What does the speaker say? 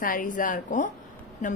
சாரீஸாக இருக்கும். நம்ம.